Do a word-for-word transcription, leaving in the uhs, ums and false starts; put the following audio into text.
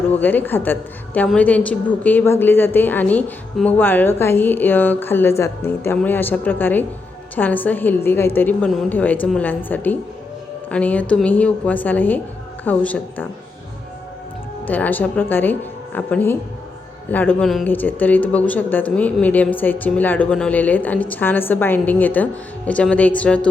वगैरे खातात, त्यामुळे त्यांची भूकही भागली जाते आणि मग वाळलं काही खाल्लं जात नाही. त्यामुळे अशा प्रकारे छान असं हेल्दी काहीतरी बनवून ठेवायचं मुलांसाठी आणि तुम्हीही उपवासाला हे खाऊ शकता. तर अशा प्रकारे आपण हे लाडू बनवून घ्यायचे. तर इथं बघू शकता तुम्ही, मीडियम साईजचे मी लाडू बनवलेले आहेत आणि छान असं बाइंडिंग येतं याच्यामध्ये. एक्स्ट्रा तूप.